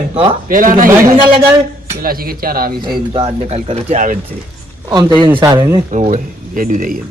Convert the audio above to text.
તો? પેલા નહીં. બાજુ ના લગાવે. પેલા શીખે ચાર આવી છે. એ તો આજને કાલ કરે છે, આવે જ છે. આમ તો એને સારે ને. ઓય, એડું જઈએ.